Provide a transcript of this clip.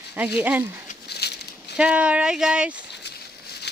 Agian. Char, hi guys.